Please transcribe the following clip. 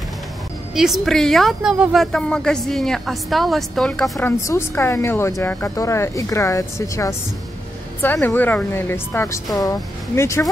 Из приятного в этом магазине осталась только французская мелодия, которая играет сейчас. Цены выровнялись, так что ничего.